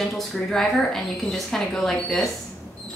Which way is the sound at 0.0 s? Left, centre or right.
Centre.